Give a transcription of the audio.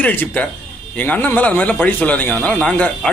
சீரழிச்சுவிட்ட. எங்கள் அண்ணன் மேலே அது மாதிரிலாம் பழி சொல்லாதீங்க. அதனால் நாங்கள்.